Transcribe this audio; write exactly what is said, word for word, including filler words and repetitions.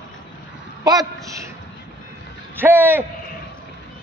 पाँच, छः।